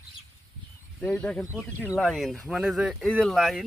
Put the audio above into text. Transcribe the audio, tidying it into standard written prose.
এই দেখেন প্রতিটি লাইন, মানে যে এই যে লাইন।